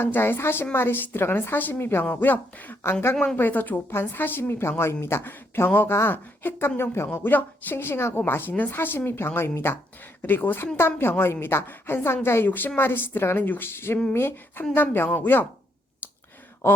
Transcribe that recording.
상자에 40마리씩 들어가는 사시미 병어고요. 안강망부에서 조업한 사시미 병어입니다. 병어가 횟감용 병어고요. 싱싱하고 맛있는 사시미 병어입니다. 그리고 3단 병어입니다. 한 상자에 60마리씩 들어가는 60미 3단 병어고요.